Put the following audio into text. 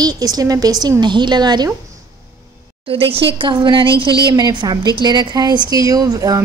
इसलिए मैं पेस्टिंग नहीं लगा रही हूँ। तो देखिए कफ बनाने के लिए मैंने फैब्रिक ले रखा है। इसके जो